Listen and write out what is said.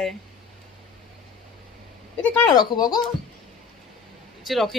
ଏଠି କାଣା ରଖବ ଗୋ? କିଛି ରଖି।